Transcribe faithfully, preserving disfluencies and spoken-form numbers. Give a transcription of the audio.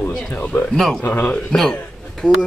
Pull his tail back. No. Alright. No. Pull the